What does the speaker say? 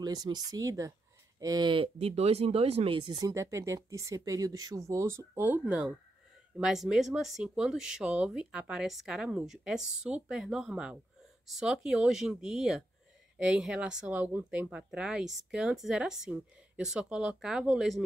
Lesmicida de 2 em 2 meses, independente de ser período chuvoso ou não. Mas mesmo assim, quando chove, aparece caramujo. É super normal. Só que hoje em dia, em relação a algum tempo atrás, porque antes era assim, eu só colocava o